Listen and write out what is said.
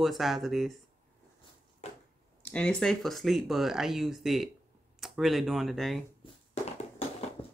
Full size of this. And it's safe for sleep, but I used it really during the day.